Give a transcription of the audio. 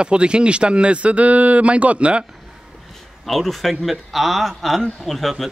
Vor sich hingestanden ist, mein Gott, ne? Auto fängt mit A an und hört mit